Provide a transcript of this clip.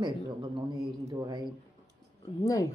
Ik wil er nog niet eens doorheen. Nee.